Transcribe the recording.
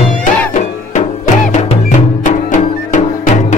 (no speech)